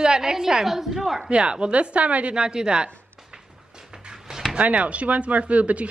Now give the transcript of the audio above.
Do that next time. And then you close the door. Yeah, well this time I did not do that. I know, she wants more food, but you